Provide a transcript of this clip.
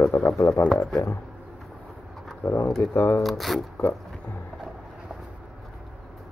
Atau kabel apa enggak ada. Sekarang kita buka.